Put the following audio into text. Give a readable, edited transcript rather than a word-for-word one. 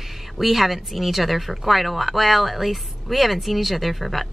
We haven't seen each other for quite a while. Well, at least we haven't seen each other for about